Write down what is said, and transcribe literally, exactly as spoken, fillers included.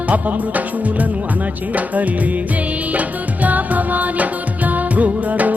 అపమృత్యువులను అణచే తల్లి. జై దుర్గా భవాని దుర్గా. క్రూర.